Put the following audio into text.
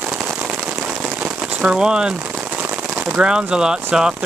For one, the ground's a lot softer.